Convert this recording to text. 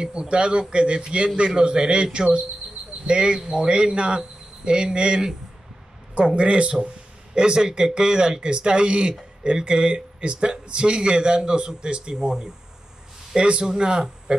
Diputado que defiende los derechos de Morena en el Congreso. Es el que queda, el que está ahí, el que sigue dando su testimonio. Es una